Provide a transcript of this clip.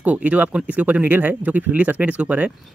ये जो आपको इसके ऊपर जो नीडल है जो कि फ्रीली सस्पेंड इसके ऊपर है,